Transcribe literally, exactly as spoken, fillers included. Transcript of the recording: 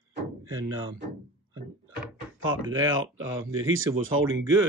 And um, I, I popped it out. Uh, the adhesive was holding good.